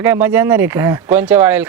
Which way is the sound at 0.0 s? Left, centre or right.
Centre.